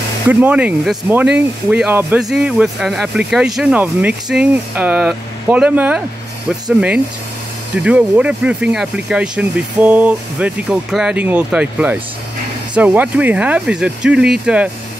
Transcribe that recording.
Good morning. This morning we are busy with an application of mixing polymer with cement to do a waterproofing application before vertical cladding will take place. So what we have is a 2-liter